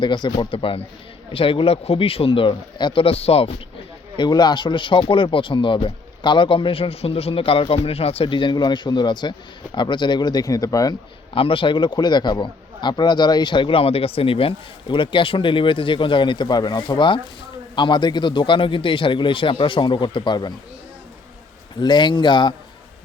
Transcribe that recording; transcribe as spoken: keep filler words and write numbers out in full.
কাছে পড়তে পারেন। এই শাড়িগুলো খুবই সুন্দর, এতটা সফট, এগুলো আসলে সকলের পছন্দ হবে। কালার কম্বিনেশন সুন্দর সুন্দর কালার কম্বিনেশন আছে, ডিজাইনগুলো অনেক সুন্দর আছে। আপনারা চাইলে এগুলো দেখে নিতে পারেন। আমরা শাড়িগুলো খুলে দেখাবো। আপনারা যারা এই শাড়িগুলো আমাদের কাছ থেকে নেবেন, এগুলো ক্যাশ অন ডেলিভারিতে যে কোনো জায়গায় নিতে পারবেন, অথবা আমাদের কিন্তু দোকানেও কিন্তু এই শাড়িগুলো এসে আপনারা সংগ্রহ করতে পারবেন। লেহেঙ্গা।